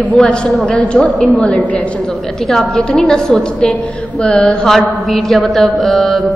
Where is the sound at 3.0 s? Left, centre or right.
Centre.